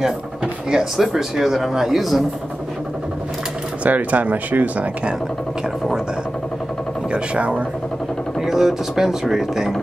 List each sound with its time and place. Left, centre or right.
0.9 s speech: centre
3.8 s speech: right
7.1 s speech: right
8.4 s speech: centre